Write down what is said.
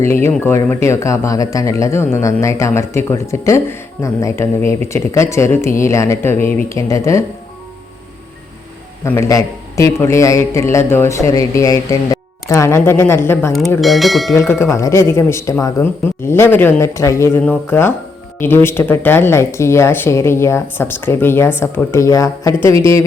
ഉള്ളിയും കോഴിമുട്ടയും ഒക്കെ ആ ഭാഗത്താണുള്ളത്. ഒന്ന് നന്നായിട്ട് അമർത്തി കൊടുത്തിട്ട് നന്നായിട്ടൊന്ന് വേവിച്ചെടുക്കുക. ചെറു തീയിലാണ് കേട്ടോ വേവിക്കേണ്ടത്. നമ്മളുടെ അടിപൊളിയായിട്ടുള്ള ദോശ റെഡി ആയിട്ടുണ്ട്. കാണാൻ തന്നെ നല്ല ഭംഗിയുള്ളതുകൊണ്ട് കുട്ടികൾക്കൊക്കെ വളരെയധികം ഇഷ്ടമാകും. എല്ലാവരും ഒന്ന് ട്രൈ ചെയ്ത് നോക്കുക. വീഡിയോ ഇഷ്ടപ്പെട്ടാൽ ലൈക്ക് ചെയ്യുക, ഷെയർ ചെയ്യുക, സബ്സ്ക്രൈബ് ചെയ്യുക, സപ്പോർട്ട് ചെയ്യുക. അടുത്ത വീഡിയോ.